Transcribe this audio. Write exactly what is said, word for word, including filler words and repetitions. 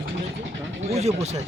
ওই যে বসে আছে।